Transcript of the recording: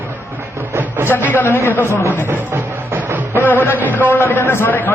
چنگی گل نہیں کسے توں سن ہوندی۔ ایہہ اوہو جیہا گیت گاؤن لگ جاندے سارے۔